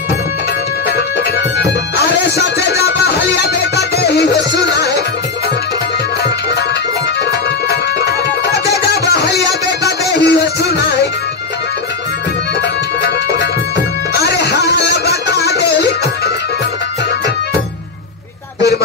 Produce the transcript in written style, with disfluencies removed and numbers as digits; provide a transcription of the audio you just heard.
अरे सचे जा बहलिया बेटा देही हो सुनाए, सचे जा बहलिया बेटा देही हो सुनाए, अरे हाल बता दे।